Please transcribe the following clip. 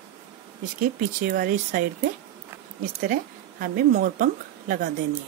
इसके पीछे वाली साइड पे इस तरह हमें मोर पंख लगा देनी है।